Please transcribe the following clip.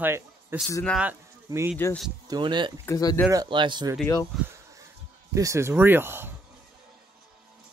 This is not me just doing it because I did it last video. This is real.